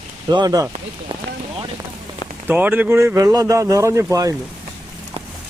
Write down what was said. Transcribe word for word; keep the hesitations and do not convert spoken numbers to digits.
ഇതാണ്ടാ തോടിൽ കൂടി വെള്ളം എന്താ നിറഞ്ഞു പായുന്നു.